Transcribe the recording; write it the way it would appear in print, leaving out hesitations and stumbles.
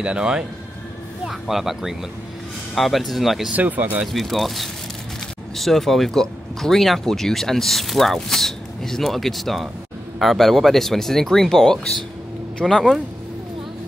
Then, alright? Yeah. I'll have that green one. Arabella doesn't like it. So far, guys, we've got green apple juice and sprouts. This is not a good start. Arabella, what about this one? This is in green box. Do you want that one? Yeah.